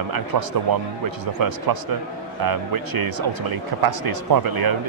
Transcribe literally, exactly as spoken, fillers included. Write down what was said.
Um, and Cluster one, which is the first cluster, um, which is ultimately capacity is privately owned.